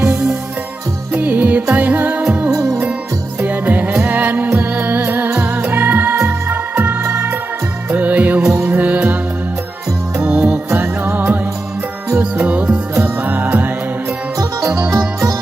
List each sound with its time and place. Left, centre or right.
0.0 s music: centre
2.6 s music: centre
3.4 s music: right
5.3 s music: centre
5.7 s music: right
7.0 s music: right
7.9 s music: right
10.2 s music: centre
14.9 s music: right